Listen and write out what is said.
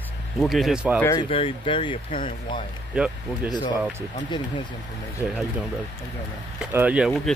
We'll get his file too. Very, very, very apparent why. Yep, we'll get his file too. I'm getting his information. Yeah, how you doing, brother? How you doing, man? Yeah, we'll get.